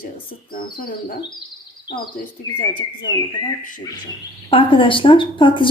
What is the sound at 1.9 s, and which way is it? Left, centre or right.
Speech, left.